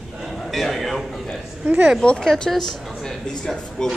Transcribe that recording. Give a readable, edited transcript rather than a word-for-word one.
There we go. Okay, both catches. Okay. He's got, well,